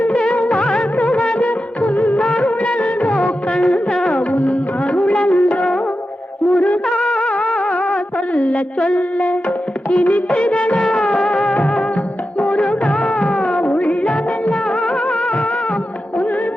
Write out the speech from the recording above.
வாழ்த்துவது உன் அருளன்றோ கந்தா, உன் அருளன்றோ. முருகா சொல்ல சொல்ல இனிக்குதடா முருகா, உள்ளமெல்லாம் உன்.